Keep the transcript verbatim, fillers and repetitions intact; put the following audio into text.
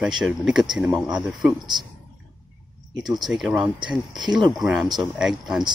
Of nicotine among other fruits. It will take around ten kilograms of eggplant.